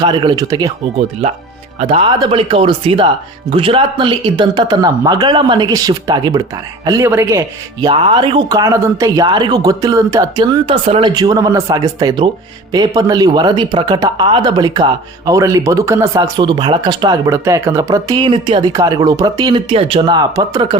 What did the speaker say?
ಅಧಿಕಾರಿಗಳ ಜೊತೆಗೆ ಹೋಗೋದಿಲ್ಲ. ಅದಾದ ಬಳಿಕ ಅವರು ಸೀದಾ ಗುಜರಾತ್ನಲ್ಲಿ ಇದ್ದಂಥ ತನ್ನ ಮಗಳ ಮನೆಗೆ ಶಿಫ್ಟ್ ಆಗಿ ಬಿಡ್ತಾರೆ. ಅಲ್ಲಿಯವರೆಗೆ ಯಾರಿಗೂ ಕಾಣದಂತೆ, ಯಾರಿಗೂ ಗೊತ್ತಿಲ್ಲದಂತೆ ಅತ್ಯಂತ ಸರಳ ಜೀವನವನ್ನು ಸಾಗಿಸ್ತಾ ಇದ್ರು. ಪೇಪರ್ನಲ್ಲಿ ವರದಿ ಪ್ರಕಟ ಆದ ಬಳಿಕ ಅವರಲ್ಲಿ ಬದುಕನ್ನು ಸಾಗಿಸೋದು ಬಹಳ ಕಷ್ಟ ಆಗಿಬಿಡುತ್ತೆ. ಯಾಕಂದ್ರೆ ಪ್ರತಿನಿತ್ಯ ಅಧಿಕಾರಿಗಳು, ಪ್ರತಿನಿತ್ಯ ಜನ, ಪತ್ರಕರ್ತರು.